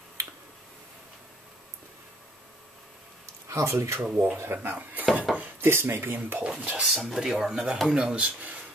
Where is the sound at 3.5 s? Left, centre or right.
Right.